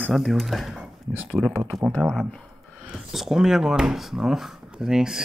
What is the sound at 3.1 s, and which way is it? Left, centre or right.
Speech, centre.